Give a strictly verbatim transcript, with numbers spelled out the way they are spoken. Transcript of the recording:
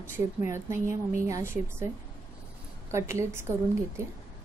Shape मिळत नाही आहे, मग मी ह्या शेपचे कटलेट्स करून घेते.